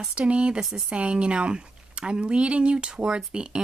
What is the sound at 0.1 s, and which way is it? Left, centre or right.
Speech, right.